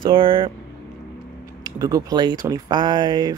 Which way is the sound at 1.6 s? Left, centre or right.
Centre.